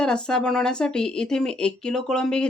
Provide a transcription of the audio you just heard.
रस्सा बनवण्यासाठी इथे मी 1 किलो कोळंबी.